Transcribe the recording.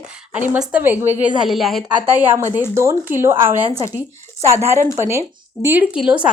आणि मस्त वेगवेगळे झालेले आहेत. आता यामध्ये 2 किलो आवळ्यांसाठी साधारणपणे 1.5 किलो साखर.